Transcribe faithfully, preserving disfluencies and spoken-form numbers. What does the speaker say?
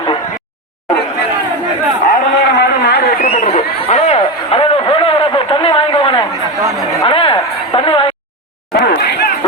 அருமையான மாடு, மாடு வெற்றி பெற்றது. அண்ணே, அண்ணே, போட்டோகிராஃபர் தண்ணி வாங்கிக்கோங்கண்ணே. அண்ணே, தண்ணி வாங்கி.